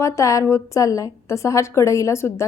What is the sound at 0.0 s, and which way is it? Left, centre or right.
A woman's voice, left.